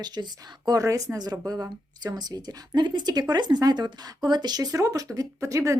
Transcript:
Щось корисне зробила в цьому світі. Навіть не стільки корисне, знаєте, от коли ти щось робиш, тобі потрібен.